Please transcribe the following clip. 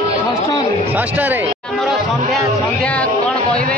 ଷଷ୍ଠରେ। ଆମର ସନ୍ଧ୍ୟା କ'ଣ କହିବେ?